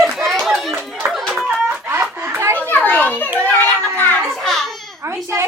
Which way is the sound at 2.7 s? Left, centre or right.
Left.